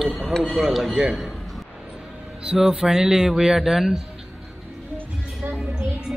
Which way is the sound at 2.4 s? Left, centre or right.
Centre.